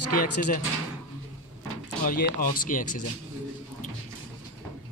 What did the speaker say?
की एक्सिस है और ये ऑक्स की एक्सिस है।